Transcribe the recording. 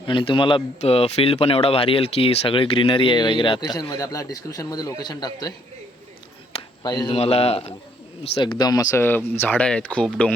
आणि तुम्हाला फील्ड पण एवढा भारी येईल की सगळी ग्रीनरी आहे वगैरे आता. लोकेशनमध्ये आपल्या डिस्क्रिप्शनमध्ये लोकेशन टाकतोय. पाहिजे. तुम्हाला एकदम असं झाडं आहेत खूप, डोंगर.